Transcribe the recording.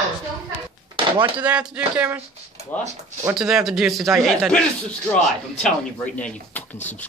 What do they have to do, Cameron? What? What do they have to do since I ate that? Better subscribe. I'm telling you right now, you fucking subscribe.